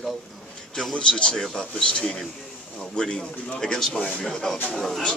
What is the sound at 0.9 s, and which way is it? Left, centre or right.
Speech, centre.